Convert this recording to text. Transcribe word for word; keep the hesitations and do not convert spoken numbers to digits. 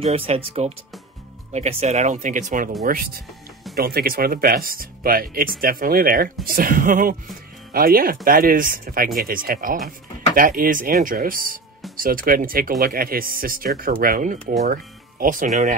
Andros head sculpt. Like I said, I don't think it's one of the worst. Don't think it's one of the best, but it's definitely there. So, uh, yeah, that is, if I can get his head off, that is Andros. So let's go ahead and take a look at his sister, Karone, or also known as